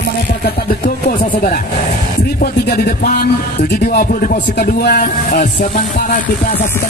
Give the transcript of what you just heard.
Menempel ketat di Koko saudara. 333 di depan, 720 di posisi kedua. Sementara kita saksikan.